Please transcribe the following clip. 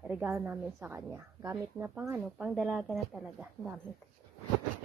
Regalo namin sa kanya. Gamit na pang ano, pang dalaga na talaga. Gamit.